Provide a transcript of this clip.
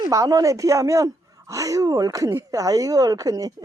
10,000원에 비하면 아유 얼큰이, 아이고 얼큰이.